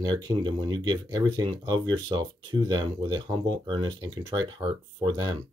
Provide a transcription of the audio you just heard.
Their kingdom when you give everything of yourself to them with a humble, earnest, and contrite heart for them.